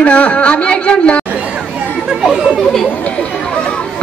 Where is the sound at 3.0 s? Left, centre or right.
Left.